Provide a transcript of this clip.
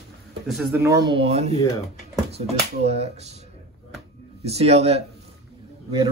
This is the normal one. Yeah. So just relax. You see how that we had to